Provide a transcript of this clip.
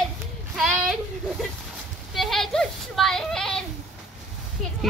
Head. The head touched my head.